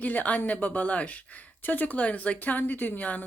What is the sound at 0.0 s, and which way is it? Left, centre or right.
A woman's voice, left.